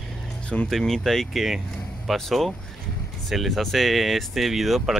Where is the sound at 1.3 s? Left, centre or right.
Centre.